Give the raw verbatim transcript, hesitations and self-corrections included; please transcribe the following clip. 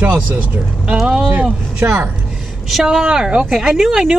Shaw's sister. Oh. Shar. Shar. Okay, I knew I knew.